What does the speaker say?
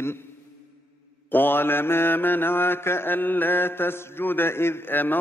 قال ما منعك ألا تسجد إذ.